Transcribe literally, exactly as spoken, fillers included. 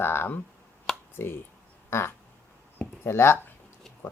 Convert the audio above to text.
สาม สี่ อ่ะ เสร็จแล้ว กด